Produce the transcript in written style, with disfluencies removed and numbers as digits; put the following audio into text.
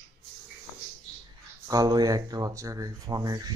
কাল ওই একটা বাচ্চার এই ফোনের।